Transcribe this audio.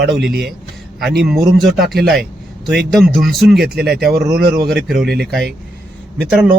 वाढवलेली आहे आणि मुरुम जो टाकलेला आहे तो एकदम धुमसून घेतलेला आहे, त्यावर रोलर वगैरे फिरवलेले काय मित्रांनो.